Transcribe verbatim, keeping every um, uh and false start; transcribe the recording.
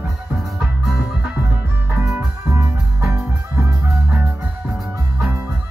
(no speech)